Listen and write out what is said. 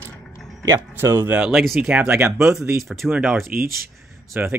Yeah, so the Legacy cabs, I got both of these for $200 each. So I think